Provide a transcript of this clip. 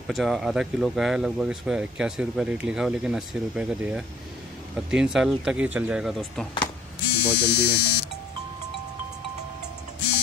आधा किलो का है लगभग, इस पर 81 रुपये रेट लिखा हुआ, लेकिन 80 रुपये का दिया है। और 3 साल तक ये चल जाएगा दोस्तों, बहुत जल्दी में।